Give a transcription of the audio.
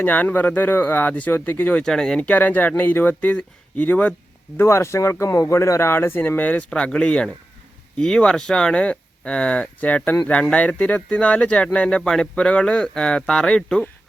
ഞാൻ വെറുതെ ഒരു അതിശയോക്തിക്ക് ചോദിച്ചാണ്. എനിക്കറിയാം ചേട്ടന് 20 വർഷങ്ങൾക്ക് മുകളിൽ ഒരാൾ സിനിമയിൽ സ്ട്രഗിൾ ചെയ്യാണ്. ഈ വർഷമാണ് ചേട്ടൻ 2024 ചേട്ടൻ എന്റെ പണിപ്പുരകൾ തറയിട്ടു.